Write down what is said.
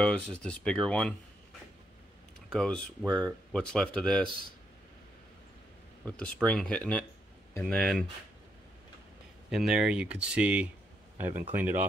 Goes is this bigger one. Goes where what's left of this with the spring hitting it, and then in there you could see, I haven't cleaned it off.